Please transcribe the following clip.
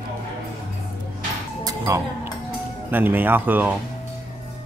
好，那你们也要喝哦。